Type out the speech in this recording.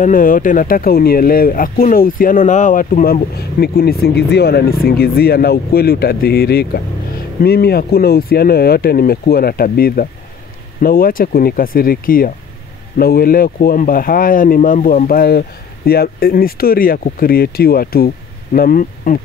Yoyote, nataka unielewe, hakuna uhusiano na hawa watu, mambo ni kunisingizia, wananisingizia na ukweli utadhihirika. Mimi hakuna uhusiano yoyote nimekuwa na Tabitha, na uache kunikasirikia na uelewe kwamba haya ni mambo ambayo ni story ya kucreatiwa tu na.